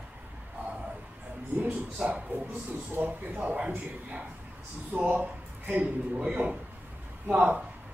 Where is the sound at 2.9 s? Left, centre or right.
Right.